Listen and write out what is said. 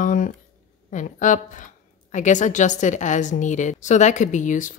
Down and up, I guess adjusted as needed. So that could be useful.